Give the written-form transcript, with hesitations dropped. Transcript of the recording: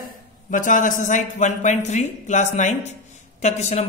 बच्चों आज exercise 1.3 class 9th का क्वेश्चन नंबर।